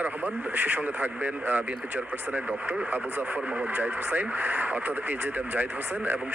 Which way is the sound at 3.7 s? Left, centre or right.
Right.